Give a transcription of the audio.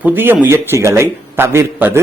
புதிய முயற்சிகளை தவிர்ப்பது.